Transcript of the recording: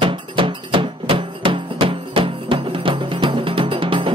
(no speech)